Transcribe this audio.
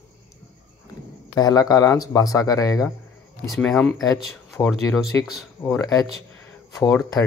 पहला कालांश भाषा का रहेगा। इसमें हम H406 और H430।